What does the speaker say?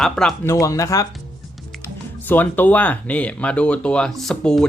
ปรับหน่วงนะครับ ส่วนตัวนี่มาดูตัว spool.